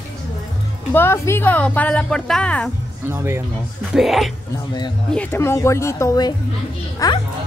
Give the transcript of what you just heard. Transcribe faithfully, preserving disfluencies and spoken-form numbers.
Vos, Figo, para la portada. No veo, no. ¿Ve? No veo, no. Y este mongolito, ve. ¿Ah?